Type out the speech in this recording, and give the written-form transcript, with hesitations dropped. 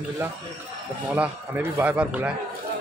अल्हम्दुलिल्लाह। तो मौला हमें भी बार बार बुलाए।